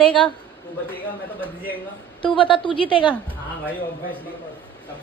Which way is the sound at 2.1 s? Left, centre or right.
Centre.